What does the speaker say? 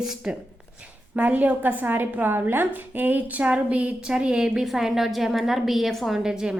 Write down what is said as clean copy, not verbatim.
మళ్ళీ ఒకసారి ప్రాబ్లం. ఏ ఇచ్చారు, బి ఇచ్చారు, AB find out చేయమన్నారు, BA find out చేయమన్నారు.